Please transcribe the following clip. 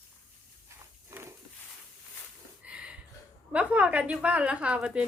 มาพอกันอยู่บ้านแล้วค่ะบัดนี